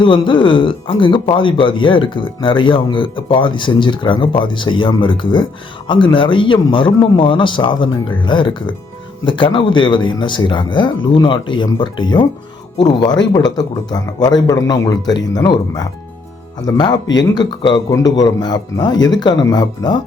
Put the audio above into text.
இது வந்து அங்கங்கே பாதி பாதியாக இருக்குது. நிறைய அவங்க பாதி செஞ்சுருக்கிறாங்க, பாதி செய்யாமல் இருக்குது. அங்கே நிறைய மர்மமான சாதனங்கள்லாம் இருக்குது. இந்த கனவு தேவதை என்ன செய்கிறாங்க, லூனாட்டையும் எம்பர்ட்டையும் ஒரு வரைபடத்தை கொடுத்தாங்க. வரைபடம்னா உங்களுக்கு தெரியும் தானே, ஒரு மேப். அந்த மேப் எங்கே கொண்டு போகிற மேப்னா, எதுக்கான மேப்னா,